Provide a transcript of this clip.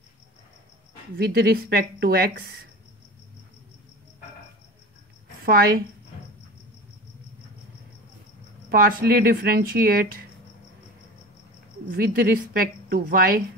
with respect to x, phi partially differentiate with respect to y.